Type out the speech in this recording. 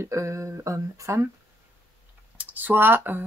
homme-femme, soit